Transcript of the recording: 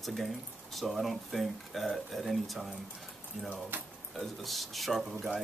It's a game, so I don't think at any time, you know, as sharp of a guy.